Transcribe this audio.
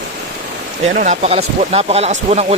Ayan o, napakalakas po ng ulan.